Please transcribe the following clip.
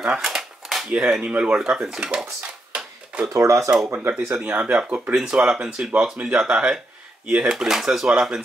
ना। ये है एनिमल वर्ल्ड का पेंसिल बॉक्स। तो थोड़ा सा ओपन करते ही साथ यहाँ पे आपको प्रिंस वाला पेंसिल बॉक्स मिल जाता है। ये है प्रिंसेस वाला।